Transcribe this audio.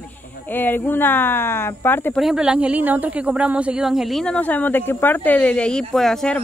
Alguna parte, por ejemplo la Angelina, nosotros que compramos seguido Angelina, no sabemos de qué parte de ahí puede ser.